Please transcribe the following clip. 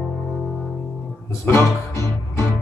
Zmrok.